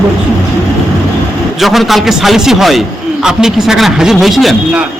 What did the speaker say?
যখন কালকে সালিসি হয়, আপনি কি সেখানে হাজির হয়েছিলেন? না।